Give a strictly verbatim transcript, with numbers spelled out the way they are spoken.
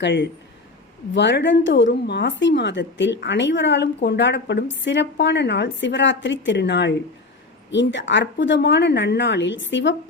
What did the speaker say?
வருடந்தோறும் மாசி மாதத்தில் அனைவராலும் கொண்டாடப்படும் சிறப்பான நாள் சிவராத்திரி திருநாள். இந்த அற்புதமான நன்னாளில் சிவ.